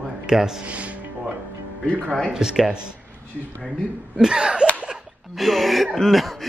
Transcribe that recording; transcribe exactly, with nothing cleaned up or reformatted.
Guess. What? Are you crying? Just guess. She's pregnant? No. No.